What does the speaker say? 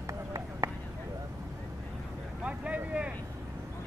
Montavious.